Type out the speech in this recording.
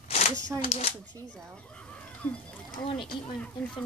I'm just trying to get some cheese out. I want to eat my infinite.